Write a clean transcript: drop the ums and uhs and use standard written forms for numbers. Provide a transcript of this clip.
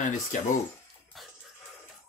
Un escabeau.